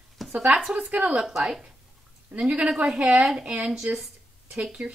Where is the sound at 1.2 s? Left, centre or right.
Centre.